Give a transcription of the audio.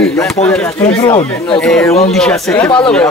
Un po' per è 11-7.